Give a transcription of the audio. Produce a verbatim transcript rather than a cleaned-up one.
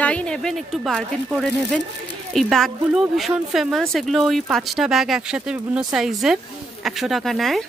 যাই নেবেন একটু বার্গেন করে নেবেন। এই ব্যাগগুলোও ভীষণ ফেমাস, এগুলো ওই পাঁচটা ব্যাগ একসাথে বিভিন্ন সাইজের একশো টাকা নেয়।